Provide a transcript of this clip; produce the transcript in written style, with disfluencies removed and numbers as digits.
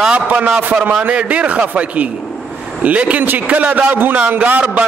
په نافرمانه ډیر خفه کیږي، لیکن چې کله دا ګناهګار.